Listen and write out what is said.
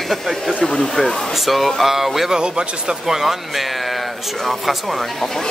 Qu'est-ce que vous nous faites? So, we have a whole bunch of stuff going on, mais en français ou en anglais?